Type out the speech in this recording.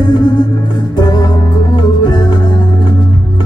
Procurar.